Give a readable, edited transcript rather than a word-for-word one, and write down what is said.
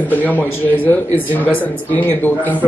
Simple का moisturiser, इस दिन का सनस्क्रीन, ये दो तीन।